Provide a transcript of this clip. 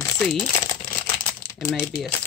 See, it may be a